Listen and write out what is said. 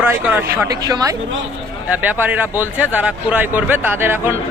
ক্রয় করার সঠিক সময়। ব্যাপারীরা বলছে যারা ক্রয় করবে তাদের এখন।